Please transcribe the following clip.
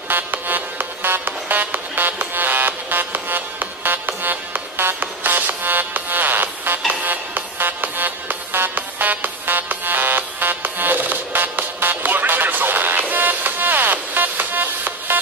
Let me take a selfie.